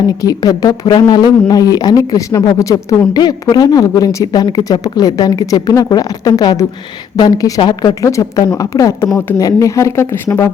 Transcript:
దానికి పెద్ద పురాణాలే ఉన్నాయి అని కృష్ణబాబు చెప్తూ ఉంటే, పురాణాల గురించి దానికి చెప్పకలేదు, దానికి చెప్పినా కూడా అర్థం కాదు, దానికి షార్ట్ కట్లో చెప్తాను అప్పుడు అర్థమవుతుంది అని నిహారిక కృష్ణబాబు.